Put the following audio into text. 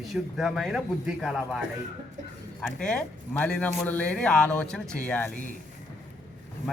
విశుద్ధమైన బుద్ధి కలవాడై అంటే మలినములు లేని ఆలోచన చేయాలి.